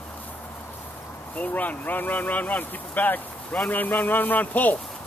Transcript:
Full run, run, run, run, run. Keep it back. Run, run, run, run, run, pull.